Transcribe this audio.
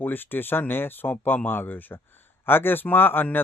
Police સ્ટેશનને સોંપવામાં આવ્યો છે. આ કેસમાં અન્ય